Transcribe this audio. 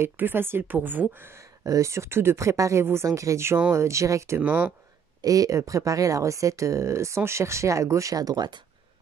Être plus facile pour vous, surtout de préparer vos ingrédients directement et préparer la recette sans chercher à gauche et à droite.